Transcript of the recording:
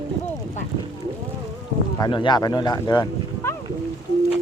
ไปนู่นย่าไปนู่นแล้วเดิน